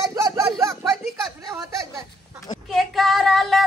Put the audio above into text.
जो जो जो कोई दिक्कत नहीं होतै। के करल।